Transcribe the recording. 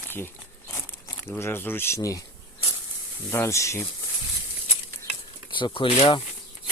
Такі дуже зручні. Далі цоколя.